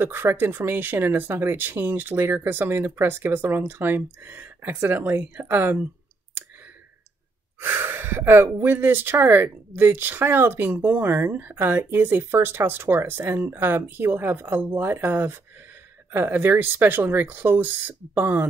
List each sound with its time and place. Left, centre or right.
0.0 s speech: right
7.6 s speech: right